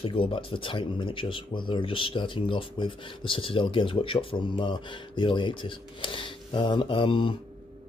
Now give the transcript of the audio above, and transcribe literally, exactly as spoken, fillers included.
Go back to the Titan miniatures, where they're just starting off with the Citadel Games Workshop from uh, the early eighties. And um,